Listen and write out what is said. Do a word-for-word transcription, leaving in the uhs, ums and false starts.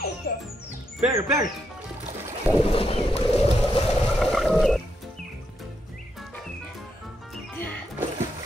Pega, pega.